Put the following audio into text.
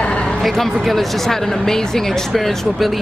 Hey, Comfort Killers, just had an amazing experience with Billy.